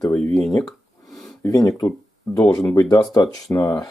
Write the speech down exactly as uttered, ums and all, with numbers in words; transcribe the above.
Веник. Веник тут должен быть достаточно.